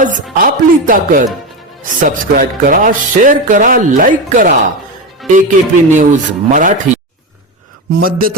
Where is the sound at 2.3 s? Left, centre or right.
Right.